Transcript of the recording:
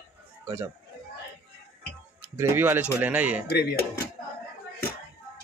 गजब। ग्रेवी वाले छोले हैं ना ये? ग्रेवी वाले।